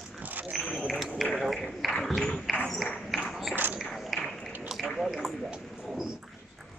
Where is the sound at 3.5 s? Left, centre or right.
Right.